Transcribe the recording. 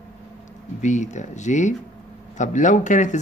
Beta j. طب لو كانت.